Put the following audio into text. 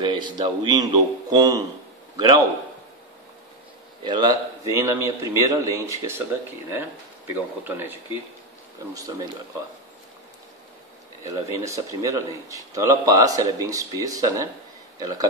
Da Window com grau, ela vem na minha primeira lente, que é essa daqui, né? Vou pegar um cotonete aqui para mostrar melhor, ó. Ela vem nessa primeira lente. Então ela passa, ela é bem espessa, né? Ela